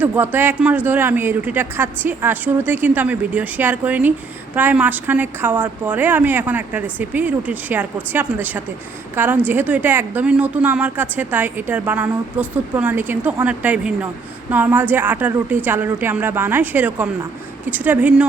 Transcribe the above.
গত এক মাস ধরে আমি এই রুটিটা খাচ্ছি, আর শুরুতেই কিন্তু আমি ভিডিও শেয়ার করিনি। প্রায় মাসখানেক খাওয়ার পরে আমি এখন একটা রেসিপি রুটির শেয়ার করছি আপনাদের সাথে, কারণ যেহেতু এটা একদমই নতুন আমার কাছে, তাই এটার বানানোর প্রস্তুত প্রণালী কিন্তু অনেকটাই ভিন্ন। নর্মাল যে আটার রুটি, চালের রুটি আমরা বানাই সেরকম না, কিছুটা ভিন্ন।